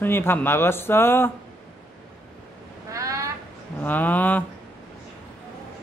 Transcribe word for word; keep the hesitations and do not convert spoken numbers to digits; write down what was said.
순이 밥 먹었어? 어.